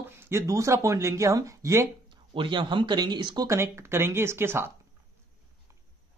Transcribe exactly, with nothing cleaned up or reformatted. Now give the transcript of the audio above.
ये दूसरा पॉइंट लेंगे हम ये, और ये हम करेंगे इसको कनेक्ट करेंगे इसके साथ।